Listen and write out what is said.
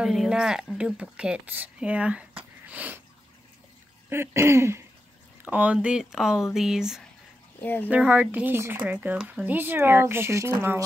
Videos. Not duplicates. Yeah. All of these. Yeah, they're hard to keep track of. These are all the shoots them all.